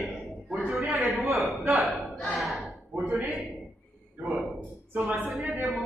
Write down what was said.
Bucu ni ada dua, betul? Bucu ni dua. So maksudnya dia.